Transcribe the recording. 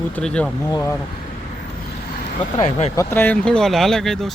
ઉતરી જવા મોં વાળો. કતરાય ભાઈ, કતરાય એમ થોડું હાલે. હાલે કઈ દોસ્ત.